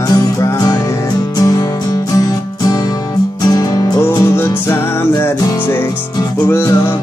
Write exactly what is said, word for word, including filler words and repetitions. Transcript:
I'm crying. Oh, the time that it takes for a love.